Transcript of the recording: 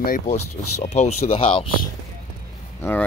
Maple as opposed to the house. All right.